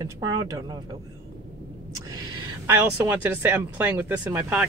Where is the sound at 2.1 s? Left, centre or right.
Centre.